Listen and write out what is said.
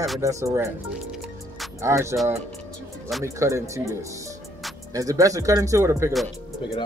But that's a wrap. All right, y'all. Let me cut into this. Is it best to cut into it or pick it up? Pick it up.